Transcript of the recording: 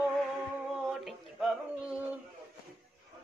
ଟେକି ପାରୁନି।